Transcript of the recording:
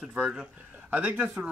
Version. I think this would